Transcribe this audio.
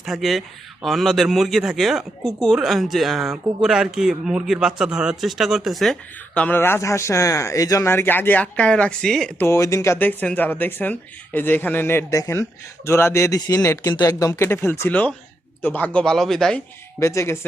থাকে, অন্যদের মুরগি থাকে, কুকুর আর কি মুরগির বাচ্চা ধরার চেষ্টা করতেছে। তো আমরা রাজহাঁস এই জন্য আর কি আগে আটকায় রাখছি। তো ওই দিনকার দেখছেন, যারা দেখছেন, এই যে এখানে নেট দেখেন জোড়া দিয়ে দিছি, নেট কিন্তু একদম কেটে ফেলছিল। তো ভাগ্য ভালো বিদায় বেঁচে গেছে।